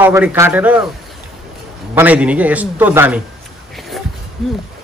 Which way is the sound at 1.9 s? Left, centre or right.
Centre.